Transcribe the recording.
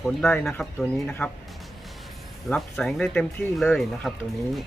ฝนได้นะครับตัวนี้นะครับ รับแสงได้เต็มที่เลยนะครับตัวนี้